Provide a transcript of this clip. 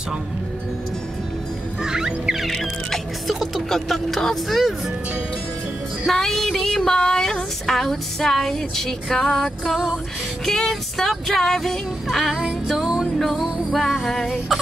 Song. Ay, gusto ko itong kantang to, sis. 90 miles outside Chicago. Can't stop driving, I don't know why.